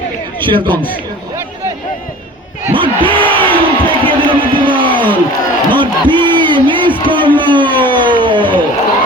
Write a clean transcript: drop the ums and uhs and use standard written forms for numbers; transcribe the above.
সিরাজগঞ্জ। মাড্ডি ঠেকিয়ে দিল মাড্ডি বল, মাড্ডি মিস করলো।